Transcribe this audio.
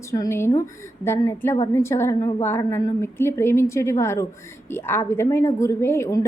నేను దానినెట్ల వర్ణించగలను? వారు నన్ను మిక్కిలి ప్రేమించెడివారు. ఆ విధమైన గురువే.